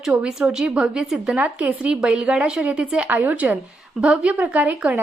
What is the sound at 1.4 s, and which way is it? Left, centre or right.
A woman's voice, centre.